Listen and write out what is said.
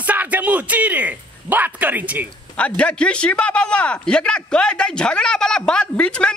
सार जे मुंह चीरे बात करी छी। आ देखी शिवा बाबा एकरा कह दे झगड़ा वाला बात बीच में।